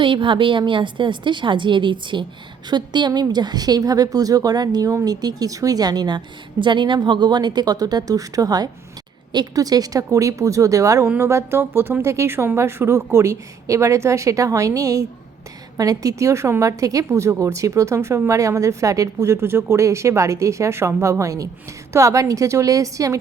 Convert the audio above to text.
তো এইভাবেই আমি আস্তে আস্তে সাজিয়ে দিচ্ছি। সত্যি আমি সেইভাবে পুজো করার নিয়ম নীতি কিছুই জানি না, জানি না ভগবান এতে কতটা তুষ্ট হয়। একটু চেষ্টা করি পুজো দেওয়ার। অন্যবার তো প্রথম থেকেই সোমবার শুরু করি, এবারে তো আর সেটা হয়নি। এই মানে তৃতীয় সোমবার থেকে পুজো করছি। প্রথম সোমবারে আমাদের ফ্ল্যাটের পুজো টুজো করে এসে বাড়িতে এসে আর সম্ভব হয়নি। তো আবার নিচে চলে এসেছি আমি।